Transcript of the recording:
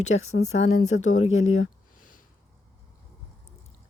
Duyacaksınız, hanenize doğru geliyor.